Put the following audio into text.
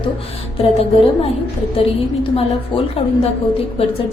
तर आता गरम आहे, तर तरीही मी तुम्हाला फोल काढून दाखवते. वरचं.